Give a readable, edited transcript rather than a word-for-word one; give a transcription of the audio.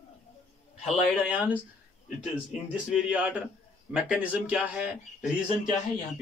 Halide ions, it is in this very order. Mechanism क्या है, reason क्या है, यहाँ।